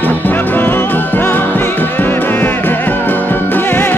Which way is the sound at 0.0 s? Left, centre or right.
Left.